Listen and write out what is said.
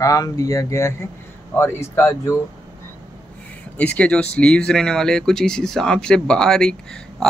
काम दिया गया है। और इसके जो स्लीव्स रहने वाले हैं कुछ इस हिसाब से बारीक।